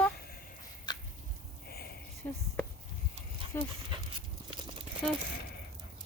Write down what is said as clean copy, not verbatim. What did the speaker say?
Sus. Sus. Sus.